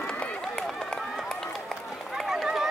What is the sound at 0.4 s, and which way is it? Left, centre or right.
Run, centre.